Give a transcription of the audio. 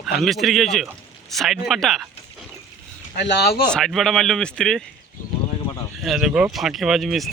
আর মিস্ত্রি কি হয়েছে? সাইড পাটা, সাইড পাটা মারলো মিস্ত্রি। এই দেখো ফাঁকিবাজ মিস্ত্রি।